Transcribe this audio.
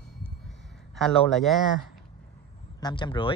Halo là giá 550.